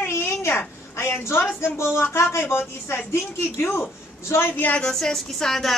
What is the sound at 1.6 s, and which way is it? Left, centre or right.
Speech, left.